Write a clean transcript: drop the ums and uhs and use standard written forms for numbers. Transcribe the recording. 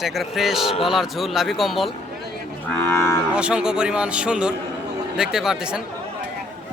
একেবারে ফ্রেশ, গলার ঝুল, লাভি কম্বল অসংখ্য পরিমাণ সুন্দর দেখতে পারতেছেন।